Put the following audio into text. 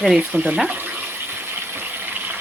తీసుకుంటున్నా.